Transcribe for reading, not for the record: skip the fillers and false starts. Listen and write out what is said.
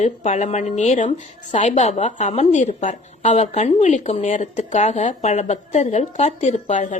பல மணி நேரம் சாய்பாபா அமர்ந்திருப்பார். அவர் கண் விழிக்கும் நேரத்துக்காக பல பக்தர்கள் காத்திருப்பார்கள்.